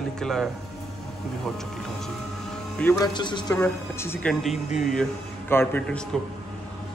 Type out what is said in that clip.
निकल आया, आपको भी हॉट चॉकलेट आ जाएगी। तो ये बड़ा अच्छा सिस्टम है, अच्छी सी कैंटीन दी हुई है कारपेंटर्स को।